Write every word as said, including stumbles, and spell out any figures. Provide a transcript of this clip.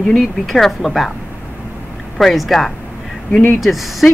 You need to be careful about. Praise God. You need to see.